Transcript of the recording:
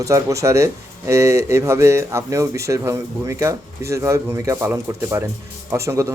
প্রচার প্রসারে এভাবে আপনিও বিশেষভাবে ভূমিকা পালন করতে পারেন। অসংখ্য।